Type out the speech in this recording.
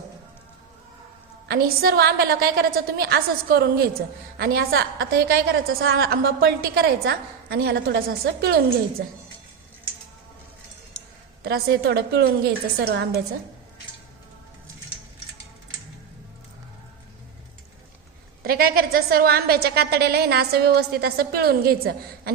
आणि सर्व आंब्याला काय करायचं तुम्ही असंच करून घ्यायचं. आणि असं आता हे काय करायचं, असा आंबा पलटी करायचा आणि ह्याला थोडंसं असं पिळून घ्यायचं. तर असं हे थोडं पिळून घ्यायचं सर्व आंब्याचं. तर काय करायचं, सर्व आंब्याच्या कातड्याला आहे ना असं व्यवस्थित असं पिळून घ्यायचं. आणि